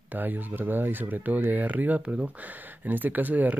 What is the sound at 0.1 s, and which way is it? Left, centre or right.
Speech, right.